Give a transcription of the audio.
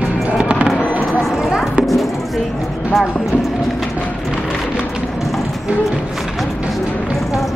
Sí, vale.